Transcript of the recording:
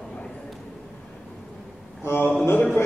Another question.